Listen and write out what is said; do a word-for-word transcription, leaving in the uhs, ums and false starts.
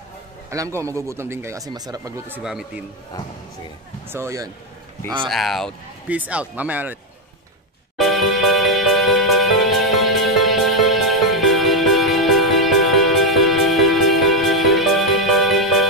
Alam ko magugutom din kayo kasi masarap magluto si Mami Tin. Ah, sige. So, yun. Peace Ah, out. Peace out. Mamaya ulit.